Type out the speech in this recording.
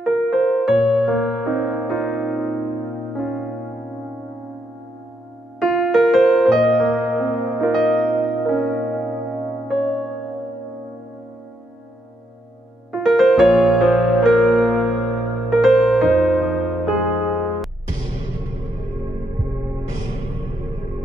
(no speech)